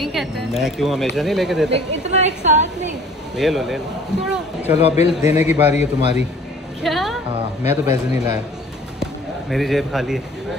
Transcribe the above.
नहीं कहते हैं। मैं क्यों हमेशा नहीं लेके देता? इतना एक साथ नहीं। ले लो, ले लो। छोड़ो। चलो अब बिल देने की बारी है तुम्हारी। क्या? हाँ, मैं तो पैसे नहीं लाया, मेरी जेब खाली है।